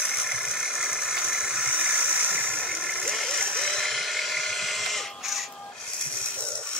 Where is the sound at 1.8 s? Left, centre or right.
Right.